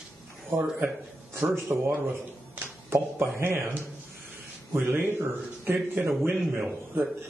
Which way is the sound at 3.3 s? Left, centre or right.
Right.